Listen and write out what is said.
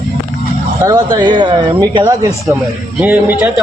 తర్వాత మీకు ఎలా తెలుస్తుందమ్మా ఇది? మీ చేత.